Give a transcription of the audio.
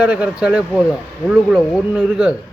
கரைச்சாலே போதும், உள்ளுக்குள்ளே ஒன்று இருக்காது.